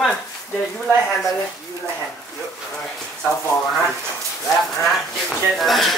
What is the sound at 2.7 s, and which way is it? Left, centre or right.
Speech, centre.